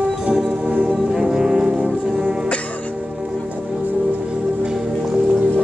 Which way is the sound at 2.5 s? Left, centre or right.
Left.